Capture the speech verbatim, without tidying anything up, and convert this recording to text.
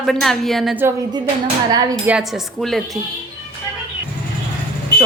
બનાવીએ અને જો વિધિબેન અમારા આવી ગયા છે સ્કૂલેથી.